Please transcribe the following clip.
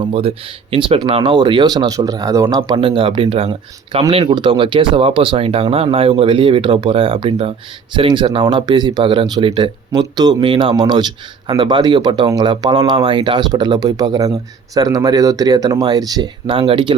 போது இன்ஸ்பெக்டர் நான் ஒரு யோசனை சொல்கிறேன், அதை ஒன்றா பண்ணுங்க அப்படின்றாங்க. கம்ப்ளைண்ட் கொடுத்தவங்க கேஸை வாபஸ் வாங்கிட்டாங்கன்னா நான் இவங்களை வெளியே விட்டுற போகிறேன் அப்படின்றாங்க. சரிங்க சார், நான் ஒன்றா பேசி பார்க்குறேன்னு சொல்லிட்டு முத்து, மீனா, மனோஜ் அந்த பாதிக்கப்பட்டவங்களை பணம்லாம் வாங்கிட்டு ஹாஸ்பிட்டலில் போய் பார்க்குறாங்க. சார், இந்த மாதிரி ஏதோ தெரியாதனமாக ஆயிடுச்சு, நாங்கள் அடிக்கல.